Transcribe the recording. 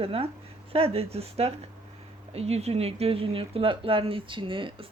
Sadece ıslak yüzünü, gözünü, kulaklarının içini.